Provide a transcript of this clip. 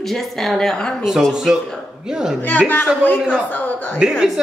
Just found out. I mean, 2 weeks ago. Yeah, about a week or so ago. Did you